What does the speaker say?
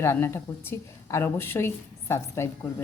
রান্নাটা করছি। আর অবশ্যই সাবস্ক্রাইব করবেন।